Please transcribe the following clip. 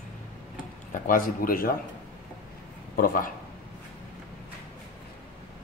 Tá quase dura já. Vou provar.